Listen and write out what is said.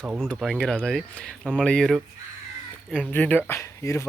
Sound ഭയങ്കര, അതായത് നമ്മൾ ഈ ഒരു എൻജിന്റെ ഈ ഒരു.